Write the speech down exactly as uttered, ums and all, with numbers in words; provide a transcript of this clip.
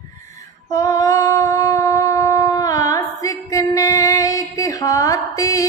ओ आशिक ने एक हाथी।